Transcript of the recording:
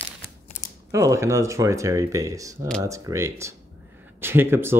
Oh, look, another Troy Terry base. Oh, that's great. Jacob